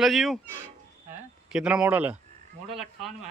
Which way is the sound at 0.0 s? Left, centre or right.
Centre.